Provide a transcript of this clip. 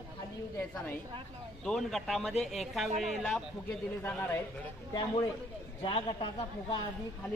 खाली येऊ द्यायचा नाही. दोन गटामध्ये एका वेळेला फुगे दिले जाणार आहेत, त्यामुळे ज्या गटाचा फुगा आधी खाली.